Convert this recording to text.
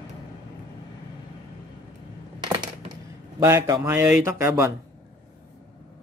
3 cộng 2y tất cả bình.